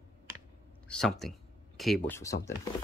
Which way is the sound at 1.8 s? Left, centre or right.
Centre.